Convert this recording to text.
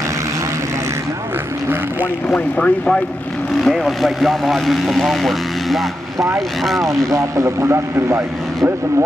On the bike. Now 2023 bike, man, looks like Yamaha did some homework. Knocked 5 pounds off of the production bike. Listen,